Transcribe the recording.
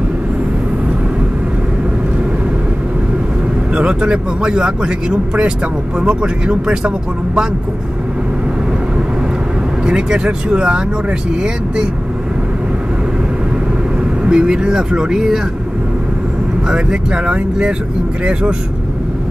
Nosotros le podemos ayudar a conseguir un préstamo, podemos conseguir un préstamo con un banco. Tiene que ser ciudadano residente, vivir en la Florida, haber declarado ingresos.